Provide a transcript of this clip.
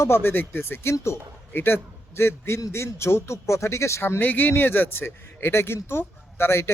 ভাবে দেখতেছে, কিন্তু এটা যে দিন দিন যৌতুক প্রথাটিকে সামনে এগিয়ে নিয়ে যাচ্ছে, এটা কিন্তু তারা এটা।